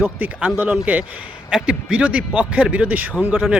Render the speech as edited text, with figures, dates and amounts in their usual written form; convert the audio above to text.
যৌক্তিক আন্দোলনকে একটি বিরোধী পক্ষের বিরোধী সংগঠনের।